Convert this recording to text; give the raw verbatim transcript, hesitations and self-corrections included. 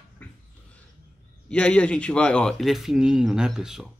E aí a gente vai, ó, ele é fininho, né, pessoal?